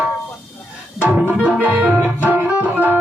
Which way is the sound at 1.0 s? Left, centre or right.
Right.